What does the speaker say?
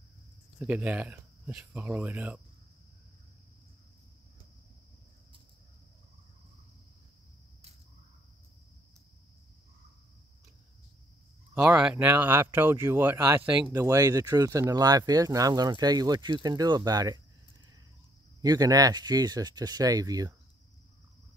Look at that. Let's follow it up. All right, now I've told you what I think the way, the truth, and the life is. Now I'm going to tell you what you can do about it. You can ask Jesus to save you.